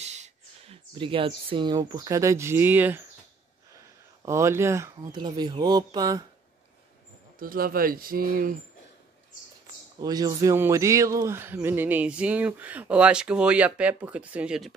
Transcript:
Obrigado, Senhor, por cada dia. Olha, ontem lavei roupa. Tudo lavadinho. Hoje eu vi o Murilo, meu nenenzinho. Eu acho que eu vou ir a pé porque eu tô sem dinheiro de